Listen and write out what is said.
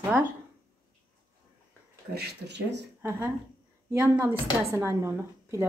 Var. Karıştıracağız. Hı. Yanına al istersen anne onu. Pilav.